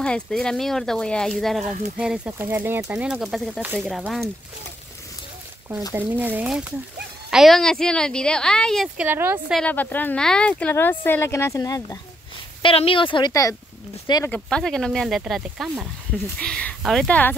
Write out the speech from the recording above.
A despedir, amigos. Ahorita voy a ayudar a las mujeres a coger leña también. Lo que pasa es que estoy grabando. Cuando termine de eso. Ahí van así en los videos. Ay, es que la Rosa es la patrona. Ay, es que la Rosa es la que no hace nada. Pero amigos, ahorita ustedes lo que pasa es que no miran detrás de cámara. Ahorita.